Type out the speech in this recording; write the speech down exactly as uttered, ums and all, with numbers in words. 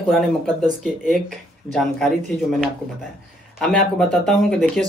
कुरान मुक़द्दस की एक जानकारी थी जो मैंने आपको बताया। अब मैं आपको बताता हूँ कि देखिए।